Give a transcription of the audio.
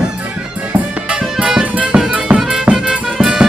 (no speech)